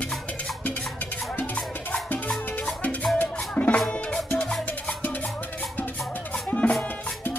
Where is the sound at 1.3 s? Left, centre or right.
Left.